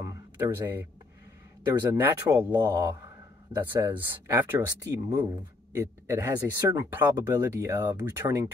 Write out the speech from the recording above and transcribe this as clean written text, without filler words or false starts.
There is a natural law that says after a steep move, it has a certain probability of returning.